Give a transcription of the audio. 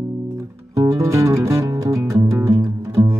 (no speech)